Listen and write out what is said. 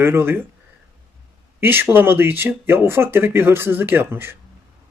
Öyle oluyor. İş bulamadığı için ya ufak tefek bir hırsızlık yapmış.